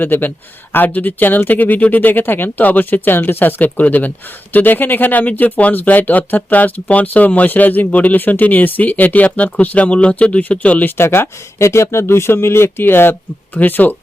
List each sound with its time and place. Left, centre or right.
0.0 s speech: left
10.8 s speech: left
11.6 s speech: left